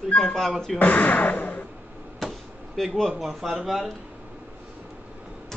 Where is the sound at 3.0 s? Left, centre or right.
Centre.